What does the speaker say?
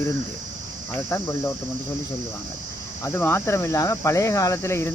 இருந்து அதைத்தான் வெள்ளோட்டம் என்று சொல்லுவாங்க. அது மாத்திரம் இல்லாமல் பழைய காலத்தில்.